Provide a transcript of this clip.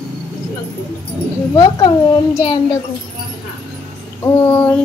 वो कहूँ ओम जय अम्बे को। ओम।